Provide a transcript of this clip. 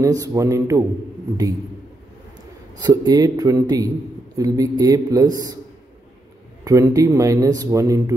Minus 1 into D. So A20 will be A plus 20 minus 1 into